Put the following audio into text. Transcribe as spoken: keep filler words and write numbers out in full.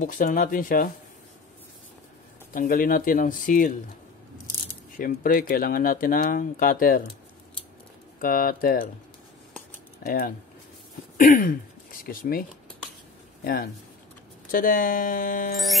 Buksan na natin siya. Tanggalin natin ang seal. Siyempre, kailangan natin ng cutter. Cutter. Ayan. Excuse me. Ayan. Tada!